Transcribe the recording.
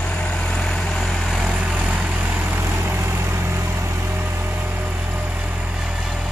(no speech)